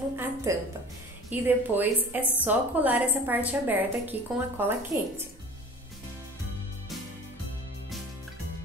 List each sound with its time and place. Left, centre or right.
0.1 s a woman's voice: centre